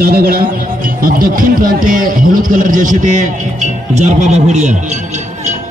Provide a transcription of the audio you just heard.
জাদুগড়া আর দক্ষিণ প্রান্তে হলুদ কালার জার্সিতে জারপা বাঘুড়িয়া।